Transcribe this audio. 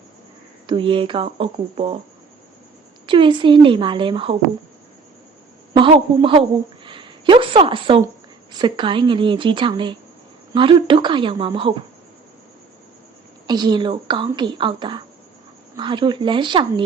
သူရဲကောင်းအုတ်ဂူပေါ်ကြွေဆင်းနေမှာလည်းမဟုတ်ဘူးမဟုတ်ဘူးမဟုတ်ဘူး။ရုပ်ဆွအဆုံးစစ်ကိုင်းငလျင်ကြီးကြောင့်လဲငါတို့ဒုက္ခရောက်မှာမဟုတ်ဘူး။အရင်လိုကောင်းကင်အောက်သာငါတို့လမ်းလျှောက်နေ။